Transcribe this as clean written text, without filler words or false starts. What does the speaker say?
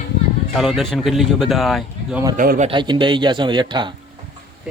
ચાલો દર્શન કરી લીજો બધા. જો અમારા ધવલભાઈ ઠાકીને બેસી ગયા છે હવે હેઠા.